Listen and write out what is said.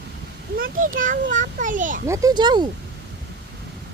નથી જાવું આપણે. નથી જવું.